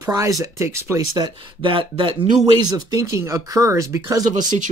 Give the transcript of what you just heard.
that takes place, that new ways of thinking occurs because of a situation.